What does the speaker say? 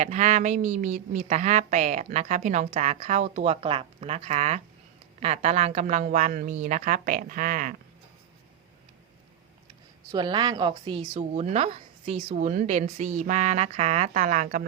85 ไม่มีมีแต่ 58 นะคะ พี่น้องจ๋าเข้าตัวกลับนะคะ ตารางกำลังวันมีนะคะ 85 ส่วนล่างออก 40 เนาะ40 เด่น 4 มานะคะ ตารางกำ